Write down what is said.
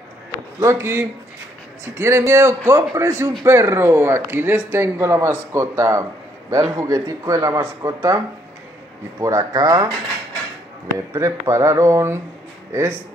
Loki, si tiene miedo, cómprese un perro. Aquí les tengo la mascota. Vea el juguetico de la mascota. Y por acá me prepararon este.